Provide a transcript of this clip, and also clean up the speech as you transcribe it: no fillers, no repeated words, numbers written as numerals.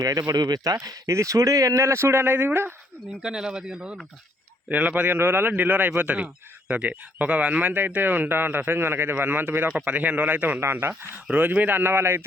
అయితే ఇప్పుడు చూపిస్తా. ఇది చూడు, ఎన్ని నెలల చూడు అనేది కూడా? ఇంకా నెల 15 రోజులు ఉంటా. నెల 15 రోజులలో డెలివరీ అయిపోతుంది. ఓకే, ఒక వన్ మంత్ అయితే ఉంటా ఉంటా ఫ్రెండ్స్. మనకైతే వన్ మంత్ మీద ఒక 15 రోజులు అయితే ఉంటా అంట. రోజు మీద అన్న వాళ్ళు అయితే.